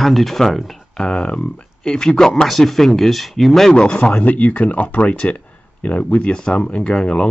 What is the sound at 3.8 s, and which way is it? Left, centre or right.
Speech, left.